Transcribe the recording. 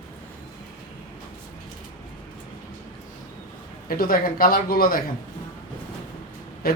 একটু দেখেন কালারগুলো দেখেন।